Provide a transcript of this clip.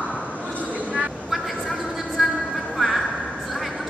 Môi trường Việt Nam, quan hệ giao lưu nhân dân, văn hóa giữa hai nước.